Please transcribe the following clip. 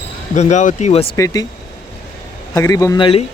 Gangavathi, Hosapete, Hagaribommanahalli.